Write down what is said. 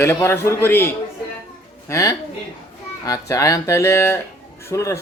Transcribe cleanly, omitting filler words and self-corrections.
তাহলে পড়া শুরু করি। হ্যাঁ, আচ্ছা আয়ান, তাহলে 16।